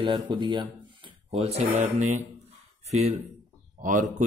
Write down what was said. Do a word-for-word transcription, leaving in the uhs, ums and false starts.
को दिया, होलसेलर ने फिर और कोई।